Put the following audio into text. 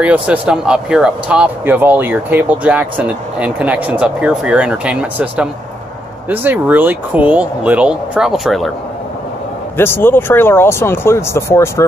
System up here up top. You have all of your cable jacks and connections up here for your entertainment system. This is a really cool little travel trailer. This little trailer also includes the Forest River.